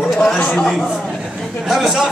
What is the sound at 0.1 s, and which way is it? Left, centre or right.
Chatter, centre.